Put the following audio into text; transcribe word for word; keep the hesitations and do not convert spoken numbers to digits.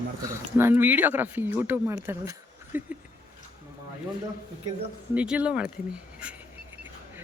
ನಾನು videography YouTube ಮಾಡ್ತಾ ಇರೋದು. ನಿಖಿಲ್ದು ಮಾಡ್ತೀನಿ.